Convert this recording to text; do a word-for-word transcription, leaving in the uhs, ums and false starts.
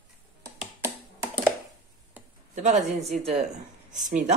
دابا غادي نزيد السميده.